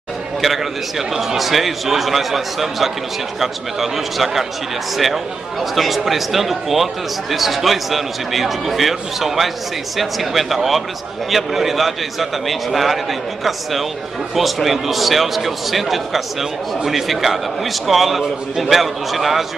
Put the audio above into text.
Quero agradecer a todos vocês. Hoje nós lançamos aqui no Sindicato dos Metalúrgicos a cartilha CEL. Estamos prestando contas desses 2 anos e meio de governo, são mais de 650 obras e a prioridade é exatamente na área da educação, construindo os CELs, que é o Centro de Educação Unificada, com escola, com um belo do ginásio.